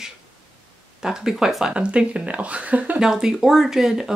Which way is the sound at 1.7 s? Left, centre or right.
Centre.